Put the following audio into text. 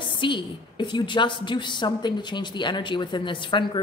See if you just do something to change the energy within this friend group.